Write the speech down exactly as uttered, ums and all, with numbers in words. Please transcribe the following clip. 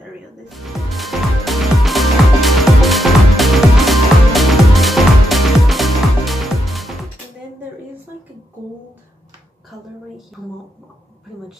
Area this. And then there is like a gold color right here. Come out pretty much.